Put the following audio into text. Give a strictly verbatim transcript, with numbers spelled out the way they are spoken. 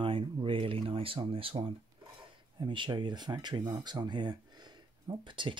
Really nice on this one. Let me show you the factory marks on here. Not particularly.